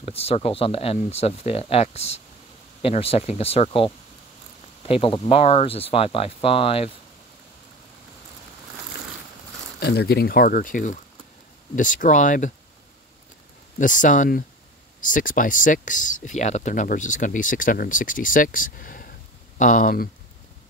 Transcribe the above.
With circles on the ends of the X intersecting a circle. Table of Mars is 5 by 5. And they're getting harder to describe. The sun, 6 by 6. If you add up their numbers, it's going to be 666.